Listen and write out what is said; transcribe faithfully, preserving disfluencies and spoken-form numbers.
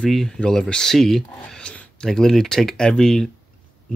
You'll ever see. Like literally take every